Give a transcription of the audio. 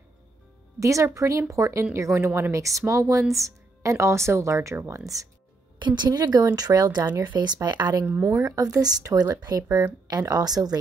These are pretty important. You're going to want to make small ones and also larger ones. Continue to go and trail down your face by adding more of this toilet paper and also